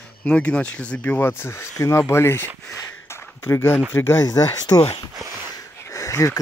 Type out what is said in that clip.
Ноги начали забиваться, спина болеть. Напрягай, напрягайся, да? Стой. Лерка.